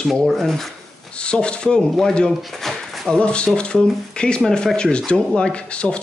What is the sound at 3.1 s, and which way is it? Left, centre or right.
Speech, centre.